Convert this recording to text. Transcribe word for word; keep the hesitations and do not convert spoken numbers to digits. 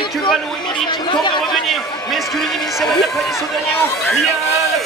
Que Valo et Mili qui tentent de revenir. Mais est-ce que le Nîmes ça va de la palice au dernier haut? Il y a